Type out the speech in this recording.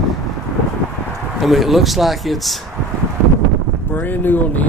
I mean, it looks like it's brand new on the